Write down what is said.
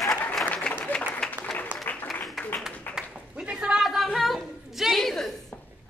We fix our eyes on who? Jesus.